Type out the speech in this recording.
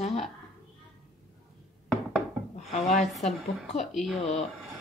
Waxaa waaye salbuko iyo.